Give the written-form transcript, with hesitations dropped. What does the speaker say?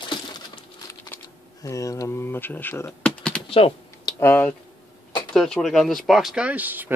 And I'm not going to show that. So, that's what I got in this box, guys.